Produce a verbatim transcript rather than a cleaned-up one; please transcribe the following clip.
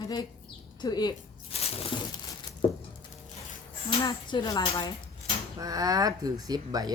ไม่ได้ถืออีก มันน่าซื้อละลายใบ ป้าดถือสิบใบ